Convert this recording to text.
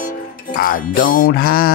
I don't have.